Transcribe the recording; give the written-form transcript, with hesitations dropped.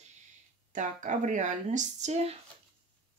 Так, а в реальности...